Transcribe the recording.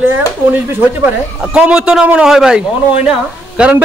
19-20 হইতে পারে, কম হতো না মনে হয় ভাই, মনে হয় না, কারণ।